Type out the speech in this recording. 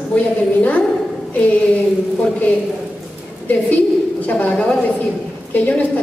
Voy a terminar porque decir, o sea, para acabar decir que yo no esta